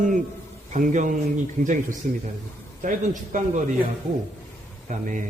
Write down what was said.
반경이 굉장히 좋습니다. 짧은 축간거리하고 그다음에